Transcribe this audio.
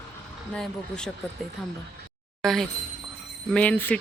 नाही बघू शकत आहे, थांबा. आहे मेन.